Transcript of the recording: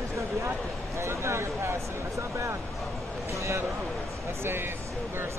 That's not bad. That's not bad. And then, let's say there's